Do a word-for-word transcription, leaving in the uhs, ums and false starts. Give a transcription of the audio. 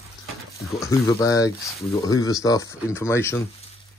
We've got Hoover bags, we've got Hoover stuff, information.